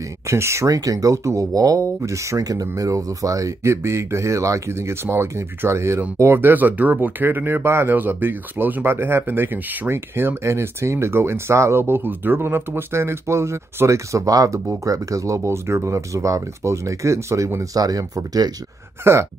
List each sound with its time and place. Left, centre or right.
0.3 s speech: right
0.7 s speech: right
17.8 s speech: right
19.1 s speech: right